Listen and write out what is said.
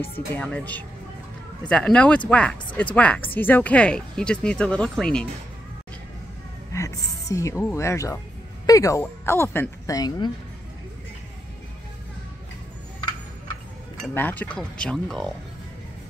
See damage. Is that, no, it's wax. It's wax. He's okay. He just needs a little cleaning. Let's see. Oh, there's a big old elephant thing. The magical jungle.